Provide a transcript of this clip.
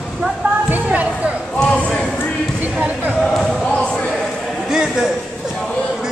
Teach you how to throw. Teach you how to throw. We did that.